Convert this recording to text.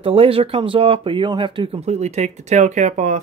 The laser comes off, but you don't have to completely take the tail cap off.